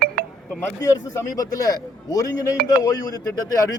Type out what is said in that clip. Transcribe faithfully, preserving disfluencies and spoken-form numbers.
இப்ப மத்திய அரசு சமீபத்தில் ஒருங்கிணைந்த ஓய்வூதிய திட்டத்தை அறிவி.